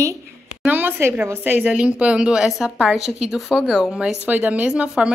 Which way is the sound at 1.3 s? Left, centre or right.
Right.